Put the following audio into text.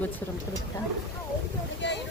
것처럼 그렇다.